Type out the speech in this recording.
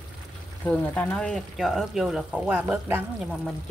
Thường người ta nói cho ớt vô là khổ qua bớt đắng, nhưng mà mình.